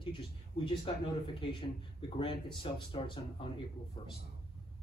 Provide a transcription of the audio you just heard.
Teachers. We just got notification the grant itself starts on April 1st.